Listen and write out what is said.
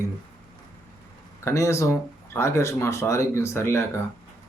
కనీసం రాకేష్ మాస్టర్ ఆరోగ్యం సరిలేక.